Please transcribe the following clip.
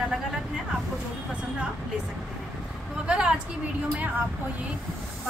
अलग अलग हैं, आपको जो भी पसंद है आप ले सकते हैं। तो अगर आज की वीडियो में आपको ये